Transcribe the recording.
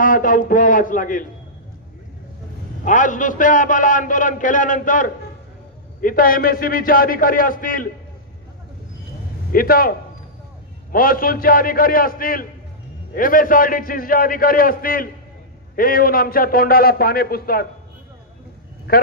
आता उठवावाच लागेल. आज नुसते आम्हाला आंदोलन केल्यानंतर इथं MSCB चे अधिकारी असतील, इथं महसूलचे अधिकारी असतील, MSRDC चे अधिकारी असतील, हे येऊन आमच्या तोंडाला पाने पुसतात.